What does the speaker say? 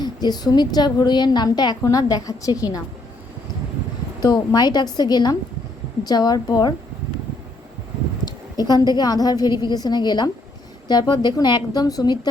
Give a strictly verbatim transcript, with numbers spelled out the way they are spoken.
যে সুমিত্রা ঘড়ুইয়ের নামটা এখন আর দেখাচ্ছে কি না। তো মাই টাস্কে গেলাম, যাওয়ার পর এখান থেকে আধার ভেরিফিকেশানে গেলাম, যাওয়ার পর দেখুন একদম সুমিত্রা।